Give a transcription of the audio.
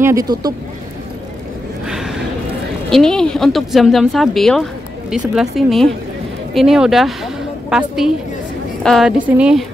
Ditutup. Ini untuk Zamzam Sabil di sebelah sini. Ini udah pasti di sini.